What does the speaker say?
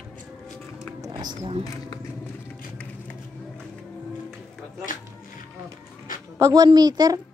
Taas lang. Pag 1 meter,